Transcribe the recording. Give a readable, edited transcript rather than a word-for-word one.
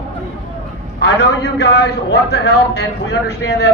I know you guys want to help, and we understand that.